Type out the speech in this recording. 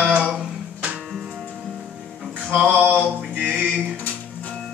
I'm called McGee.